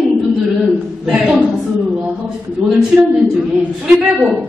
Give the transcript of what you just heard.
분들은 네. 어떤 가수와 하고 싶은지 오늘 출연진 중에. 우리 빼고.